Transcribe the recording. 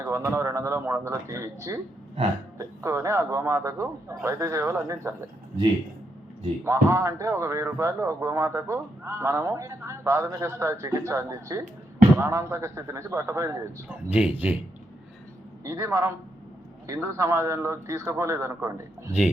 100, 200, 300 ఇచ్చి తెచ్చుకొని ఆ గోమాతకు వైద్య సేవలు అందించాలి. G G. మహా అంటే ఒక 1000 రూపాయలు ఒక గోమాతకు మనము ప్రాథమిక స్థాయి చికిత్స అందించి ప్రాణాంతక స్థితి నుంచి బట్టబయలు చేయొచ్చు. G G. ఇది మనం హిందూ సమాజంలో తీసుకుపోలేదు అనుకోండి. జీ.